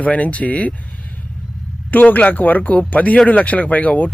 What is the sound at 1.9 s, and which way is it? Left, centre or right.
Speech, left.